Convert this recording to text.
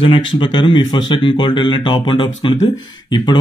Action ప్రకారం ఈ first second క్వాలిటీలోనే top and tops కొనితే ఇప్పుడు.